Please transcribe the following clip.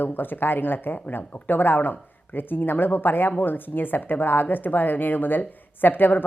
കുറച്ച് കാര്യങ്ങളൊക്കെ ഉണ്ടാവും. ഒക്ടോബർ ആവണം. പക്ഷേ നമ്മളിപ്പോൾ പറയാൻ പോകുന്നത് ചിങ്ങ സെപ്റ്റംബർ, ആഗസ്റ്റ് 17 മുതൽ സെപ്റ്റംബർ.